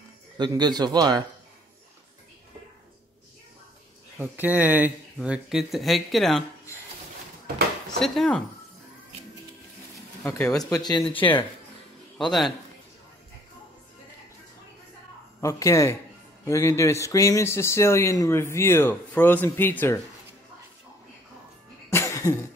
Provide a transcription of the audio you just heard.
Looking good so far. Okay, look at the, hey, get down. Sit down. Okay, let's put you in the chair. Hold on. Okay, we're going to do a Screaming Sicilian review. Frozen pizza.